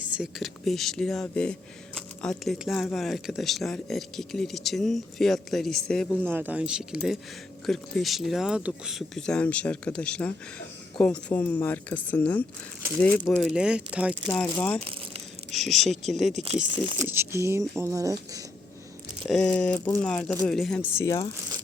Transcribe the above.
Ise 45 lira ve atletler var arkadaşlar. Erkekler için fiyatları ise bunlar da aynı şekilde 45 lira. Dokusu güzelmiş arkadaşlar. Konform markasının ve böyle taytlar var. Şu şekilde dikişsiz iç giyim olarak. Bunlar da böyle hem siyah.